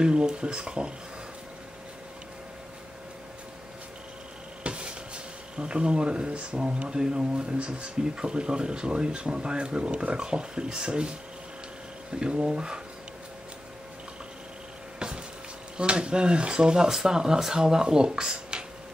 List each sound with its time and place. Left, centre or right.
0.0 s speech: right
4.6 s speech: right
15.0 s a sound: centre
15.8 s speech: right